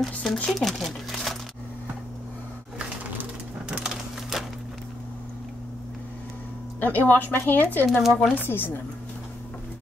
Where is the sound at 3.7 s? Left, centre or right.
Centre.